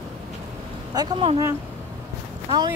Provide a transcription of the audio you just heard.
Like, come on now. I don't